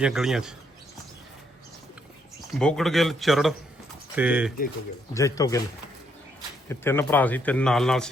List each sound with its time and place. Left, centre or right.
0.0 s a man's voice: centre
2.5 s a man's voice: centre
5.1 s speech: centre
6.7 s a man's voice: centre